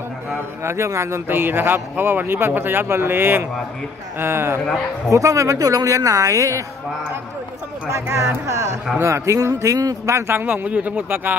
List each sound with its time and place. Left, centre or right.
0.7 s speech: right
5.1 s speech: right
7.9 s speech: right
10.0 s speech: right